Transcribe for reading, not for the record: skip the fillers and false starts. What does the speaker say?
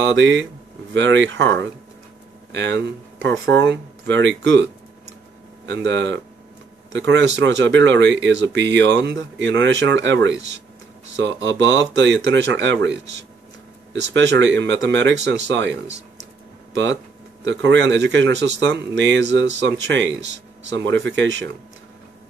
Study very hard and perform very good. And the Korean students' ability is beyond international average, so above the international average, especially in mathematics and science. But the Korean educational system needs some change, some modification.